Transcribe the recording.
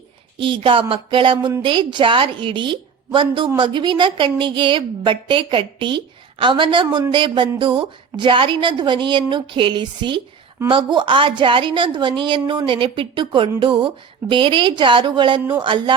ಈಗ ಮಕ್ಕಳ ಮುಂದೆ ಜಾರ್ ಇಡಿ. ಒಂದು ಮಗುವಿನ ಕಣ್ಣಿಗೆ ಬಟ್ಟೆ ಕಟ್ಟಿ ಅವನ ಮುಂದೆ ಬಂದು ಜಾರಿನ ಧ್ವನಿಯನ್ನು ಕೇಳಿಸಿ. ಮಗು ಆ ಜಾರಿನ ಧ್ವನಿಯನ್ನು ನೆನಪಿಟ್ಟುಕೊಂಡು ಬೇರೆ ಜಾರುಗಳನ್ನು.